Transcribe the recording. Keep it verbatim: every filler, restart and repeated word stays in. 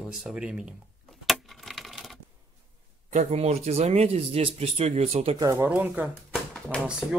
Со временем. Как вы можете заметить, здесь пристегивается вот такая воронка. Она съемная.